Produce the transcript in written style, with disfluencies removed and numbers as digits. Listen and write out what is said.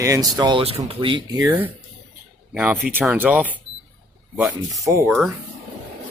Install is complete here. Now if he turns off button 4,